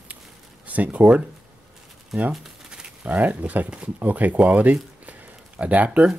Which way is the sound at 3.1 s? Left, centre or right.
Right.